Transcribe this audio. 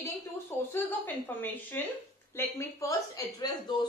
To sources of information, let me first address those.